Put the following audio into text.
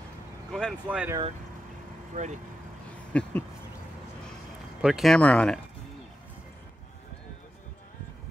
Go ahead and fly it, Eric. It's ready. Put a camera on it.